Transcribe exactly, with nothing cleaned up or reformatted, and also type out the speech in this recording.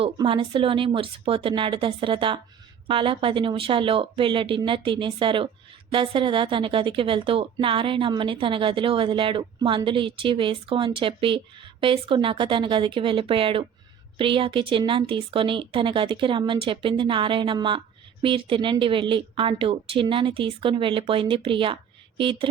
మనసులోనే మురిసిపోతున్నాడు దశరథ. అలా పది నిమిషాల్లో వీళ్ళ డిన్నర్ తినేశారు. దశరథ తన గదికి వెళ్తూ నారాయణమ్మని తన గదిలో వదిలాడు. మందులు ఇచ్చి వేసుకో అని చెప్పి వేసుకున్నాక తన గదికి వెళ్ళిపోయాడు. ప్రియాకి చిన్నాన్ని తీసుకొని తన గదికి రమ్మని చెప్పింది నారాయణమ్మ. మీరు తినండి వెళ్ళి అంటూ చిన్నాన్ని తీసుకొని వెళ్ళిపోయింది ప్రియా. ఇద్దరు.